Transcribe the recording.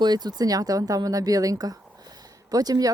Цуценята, вон там вона біленька. Потім я.